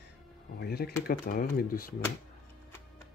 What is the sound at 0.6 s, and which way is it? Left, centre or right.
Speech, left.